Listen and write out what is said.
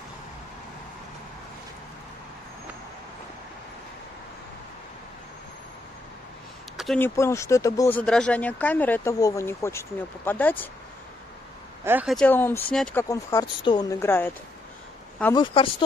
Кто не понял, что это было за дрожание камеры, это Вова не хочет в нее попадать. А я хотела вам снять, как он в Hearthstone играет. А вы в Hearthstone.